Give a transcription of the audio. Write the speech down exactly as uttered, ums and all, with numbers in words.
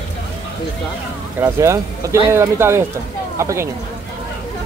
Gracias. ¿No tiene la mitad de esta? Ah, pequeño.